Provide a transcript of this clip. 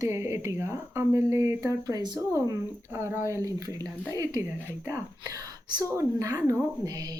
Ertiga, ಆಮೇಲೆ third price royal Enfield ಅಂತ ಇಟ್ಟಿದ್ದಾರೆ, ಆಯಿತಾ. ಸೊ ನಾನು.